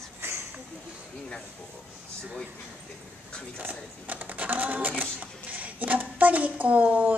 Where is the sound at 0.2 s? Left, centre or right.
Right.